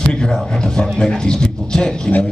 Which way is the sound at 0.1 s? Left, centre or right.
Left.